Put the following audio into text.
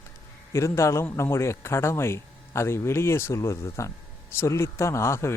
இருந்தாலும் நம்முடைய கடமை அதை வெளியே சொல்வதுதான். சொல்லித்தான் ஆக.